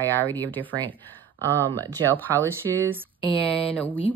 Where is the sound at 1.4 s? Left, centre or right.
Centre.